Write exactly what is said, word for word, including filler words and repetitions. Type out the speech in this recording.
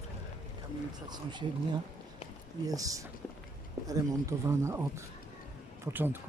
Kamienica sąsiednia jest remontowana od początku.